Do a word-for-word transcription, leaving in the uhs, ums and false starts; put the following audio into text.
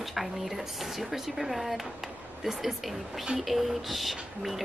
I need it super, super bad. This is a pH meter.